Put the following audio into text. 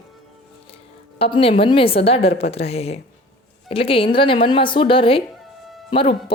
અપને મન મેં સદા ડરપત રહે હે. એટલે કે ઇન્દ્રને મનમાં શું ડર હે? મારું.